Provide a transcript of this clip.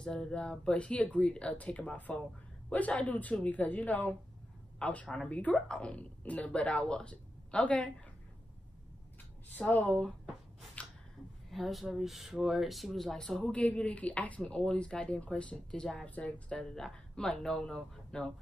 Da, da, da. But he agreed taking my phone, which I do too, because, you know, I was trying to be grown, but I wasn't. Okay. So, that was very short. She was like, so who gave you the key? Asked me all these goddamn questions. Did y'all have sex? Da, da, da. I'm like, no, no, no.